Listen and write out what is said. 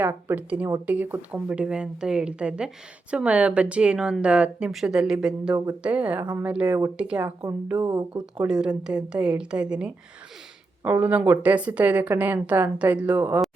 ಹಾಕ್ಬಿಡ್ತೀನಿ, ಒಟ್ಟಿಗೆ ಕುತ್ಕೊಂಡ್ಬಿಡಿವೆ ಅಂತ ಹೇಳ್ತಾ ಇದ್ದೆ. ಸೊ ಬಜ್ಜಿ ಏನೋ ಒಂದು 10 ನಿಮಿಷದಲ್ಲಿ ಬೆಂದೋಗುತ್ತೆ, ಆಮೇಲೆ ಒಟ್ಟಿಗೆ ಹಾಕ್ಕೊಂಡು ಕೂತ್ಕೊಳ್ಳಿವ್ರಂತೆ ಅಂತ ಹೇಳ್ತಾ ಇದ್ದೀನಿ. ಅವಳು ನಂಗೆ ಹೊಟ್ಟೆ ಹಸಿತಾ ಇದೆ ಕಣೆ ಅಂತ ಅಂತ ಇದ್ಲು.